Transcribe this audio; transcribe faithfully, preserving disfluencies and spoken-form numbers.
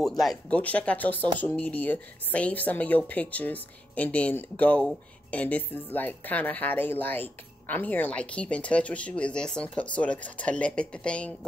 Like, go check out your social media, save some of your pictures, and then go. And this is like kind of how they like, I'm hearing like keep in touch with you. Is there some sort of telepathy thing?